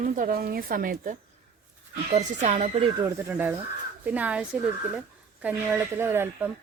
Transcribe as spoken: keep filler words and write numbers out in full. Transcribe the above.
തുടങ്ങിയ സമയത്ത് കുറച്ച് ചാണകപ്പൊടി ഇട്ട് കൊടുത്തിട്ടുണ്ടായിരുന്നു. പിന്നെ ആഴ്ചയിലൊരിക്കൽ കഞ്ഞിവെള്ളത്തിൽ ഒരല്പം.